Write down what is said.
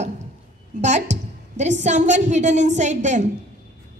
But there is someone hidden inside them.